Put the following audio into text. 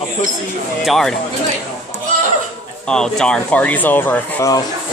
A pussy. Darn. Oh, darn. Party's over. Well.